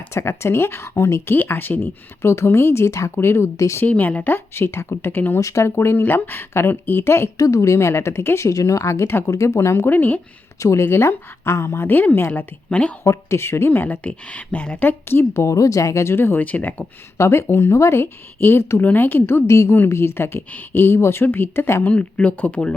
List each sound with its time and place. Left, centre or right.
0.1 s speech: left
3.8 s speech: centre
5.4 s speech: left
7.3 s speech: left
8.5 s speech: left
10.6 s a woman's voice: left; by 12.9 s centre
13.1 s speech: left
16.4 s speech: centre
17.2 s speech: left
21.8 s speech: centre